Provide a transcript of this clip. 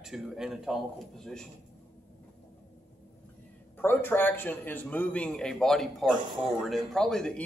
To anatomical position. Protraction is moving a body part forward, and probably the